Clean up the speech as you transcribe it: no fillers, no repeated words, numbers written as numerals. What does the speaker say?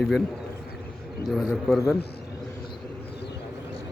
নেবেন, যোগাযোগ করবেন।